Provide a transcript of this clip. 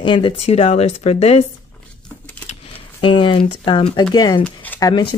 And the $2 for this. And again, I mentioned